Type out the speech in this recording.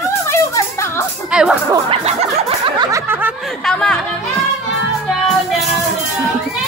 Tama yung kanta ko? Ay, wow. Tama.